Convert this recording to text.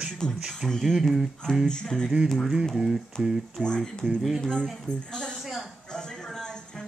Okay, look at the ceiling.